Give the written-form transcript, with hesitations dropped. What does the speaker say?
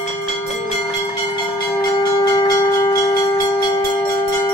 (no speech)